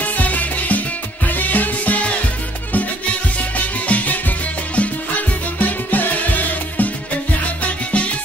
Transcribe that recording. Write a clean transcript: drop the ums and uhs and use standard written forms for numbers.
(no speech)